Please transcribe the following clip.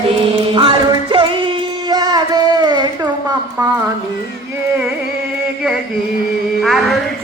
அருள் செய்ய வேண்டும் அம்மா நீயே கதி. அருள்.